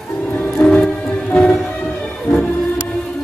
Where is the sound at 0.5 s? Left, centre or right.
Centre.